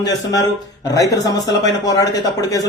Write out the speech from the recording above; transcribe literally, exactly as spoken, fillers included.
చేస్తున్నారు. రైతుల సమస్యలపైన పోరాడితే తప్పుడు కేసులు.